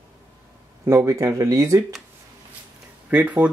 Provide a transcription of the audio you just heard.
Now we can release it. Wait for